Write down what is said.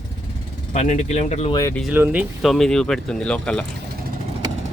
12 కిలోమీటర్లు పోయే డీజిల్ ఉంది, 9 చూపెడుతుంది లోకల్లో.